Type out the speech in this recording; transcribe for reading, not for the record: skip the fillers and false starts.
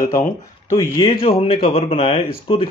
देता हूँ। तो ये जो हमने कवर बनाया है इसको दिखा।